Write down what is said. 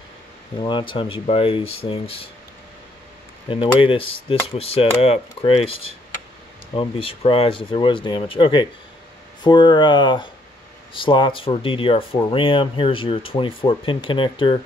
And a lot of times you buy these things, and the way this was set up, Christ, I wouldn't be surprised if there was damage. Okay, for slots for DDR4 RAM, here's your 24-pin connector.